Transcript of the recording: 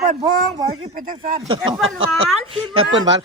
ปิ้ลพองบอกให้เป็นจังซั่น แอปเปิ้ลหวาน แอปเปิ้ลหวาน